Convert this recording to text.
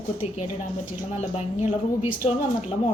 കുത്തിക്കായിട്ട് ഇടാൻ പറ്റിയിട്ടുള്ള നല്ല ഭംഗിയുള്ള റൂബി സ്റ്റോൺ വന്നിട്ടുള്ള.